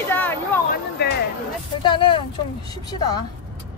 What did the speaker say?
자, 이왕 왔는데 일단은 좀 쉽시다.